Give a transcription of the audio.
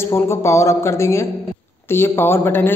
इस फ़ोन को power of कर देंगे। तो ये पावर बटन है।